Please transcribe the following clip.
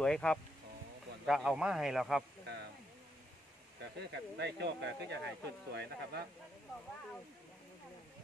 วยครับ อ๋อบน ก็เอามาให้แล้วครับ ครับ ก็คือได้โชคก็คือจะให้ชุดสวยนะครับเนาะ